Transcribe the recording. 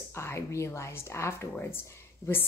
I realized afterwards, it was